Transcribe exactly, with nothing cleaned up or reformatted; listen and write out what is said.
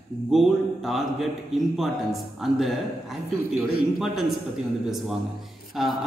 கோல், target, importance, அந்த ஆக்டிவிட்டியோட importance பற்றி வந்து பேசுவாங்க.